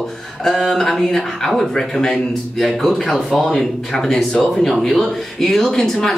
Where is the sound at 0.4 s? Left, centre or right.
Centre.